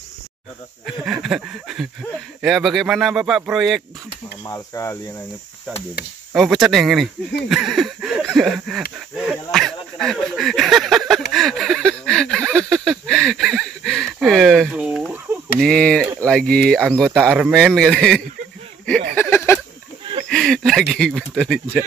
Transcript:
Ya, bagaimana Bapak proyek? Mahal sekali nanya pecah dia. Oh, pecat nih yang ini. Jalan-jalan kenapa lu? Ini lagi anggota Armen gitu. Lagi betulin.